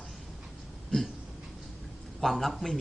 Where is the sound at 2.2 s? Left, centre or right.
Centre.